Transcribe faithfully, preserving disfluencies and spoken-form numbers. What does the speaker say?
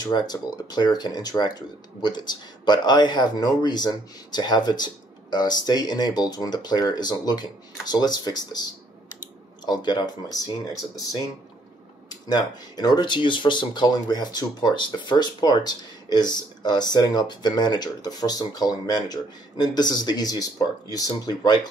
Interactable. A player can interact with it, with it. But I have no reason to have it uh, stay enabled when the player isn't looking. So let's fix this. I'll get out of my scene, exit the scene. Now, in order to use Frustum Culling, we have two parts. The first part is uh, setting up the manager, the Frustum Culling manager. And this is the easiest part. You simply right